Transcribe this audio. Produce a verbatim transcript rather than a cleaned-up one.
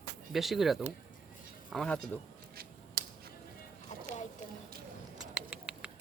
বেশি করে দাও, আমার হাতে দাও। হাতে আইতো না।